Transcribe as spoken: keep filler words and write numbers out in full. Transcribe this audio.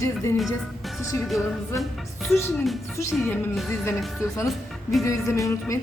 Deneyeceğiz. Sushi videolarımızı, sushi'nin sushi yememizi izlemek istiyorsanız video izlemeyi unutmayın.